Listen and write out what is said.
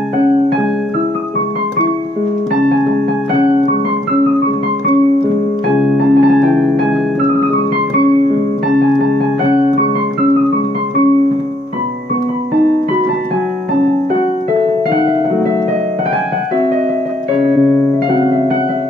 (no speech)